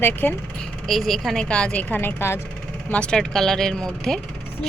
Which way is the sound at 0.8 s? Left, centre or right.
Centre.